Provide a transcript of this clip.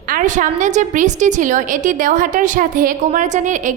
আর সামনে যে ব্রিজটি ছিল এটি দেওহাটার সাথে কুমারজানির।